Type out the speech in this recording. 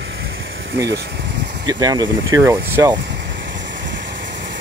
Let me just get down to the material itself.